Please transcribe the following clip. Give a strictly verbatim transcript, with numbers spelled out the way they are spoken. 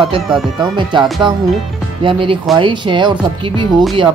बातें बता देता हूँ। मैं चाहता हूँ या मेरी ख्वाहिश है और सबकी भी होगी आप।